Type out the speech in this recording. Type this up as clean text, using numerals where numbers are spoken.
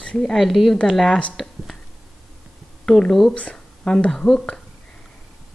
See, I leave the last two loops on the hook.